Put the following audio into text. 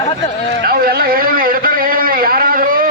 ನಾವು ಎಲ್ಲ ಹೇಳಿವಿ, ಹಿಡ್ತಾರೆ ಹೇಳಿವಿ, ಯಾರಾದ್ರೂ.